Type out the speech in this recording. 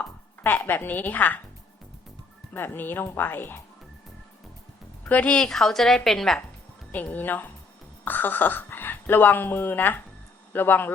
แปะแบบนี้ค่ะ แบบนี้ลงไป เพื่อที่เขาจะได้เป็นแบบอย่างนี้เนาะ ระวังมือนะ ระวัง